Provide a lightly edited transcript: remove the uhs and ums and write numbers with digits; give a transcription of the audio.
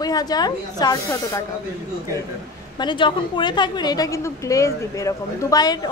9400 টাকা। মানে যখন পরে থাকবেন এটা কিন্তু গ্লেজ দিবে এরকম। দুবাইয়ের।